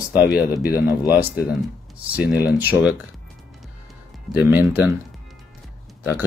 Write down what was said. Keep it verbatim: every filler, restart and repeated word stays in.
Ставија да биде на власт, еден сенилен човек, дементен, така.